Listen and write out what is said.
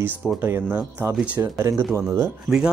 Spot എന്ന് സ്ഥാപിച്ച് രംഗത്ത് വന്നത്.